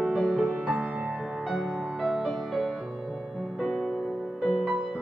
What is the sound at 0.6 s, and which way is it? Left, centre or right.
Music, centre.